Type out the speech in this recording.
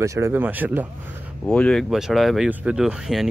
बछड़े पे माशाल्लाह। वो जो एक बछड़ा है भाई उस पर तो यानी।